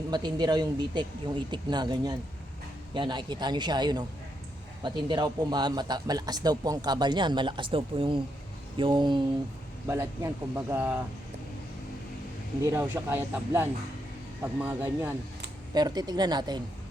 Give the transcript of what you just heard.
Matindi raw yung bitik, yung itik na ganyan. Yan, nakikita nyo siya, yun oh. Matindi raw po, malakas daw po ang kabal niyan, malakas daw po yung balat niyan, kumbaga hindi raw siya kaya tablan pag mga ganyan. Pero titignan natin.